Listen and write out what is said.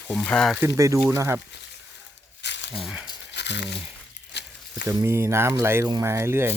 ผมพาขึ้นไปดูนะครับ นี่ ก็จะมีน้ำไหลลงมาเรื่อย